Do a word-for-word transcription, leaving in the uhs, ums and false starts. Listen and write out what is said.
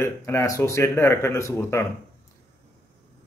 അല്ല, അസോസിയേറ്റ് ഡയറക്ടറിന്റെ സുഹൃത്താണ്.